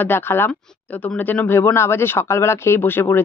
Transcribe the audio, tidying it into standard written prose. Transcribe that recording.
দেখালাম। তো তোমরা যেন ভেবো না আবার যে সকালবেলা খেয়েই বসে পড়েছি।